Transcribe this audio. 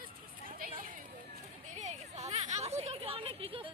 দেরি হয়ে গেছে। না, আম্মু তোকে অনেক।